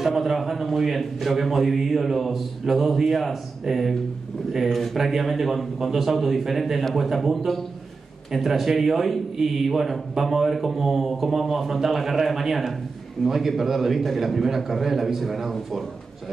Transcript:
Estamos trabajando muy bien, creo que hemos dividido los dos días prácticamente con dos autos diferentes en la puesta a punto, entre ayer y hoy, y bueno, vamos a ver cómo vamos a afrontar la carrera de mañana. No hay que perder de vista que las primeras carreras la hubiese ganado un Ford. O sea,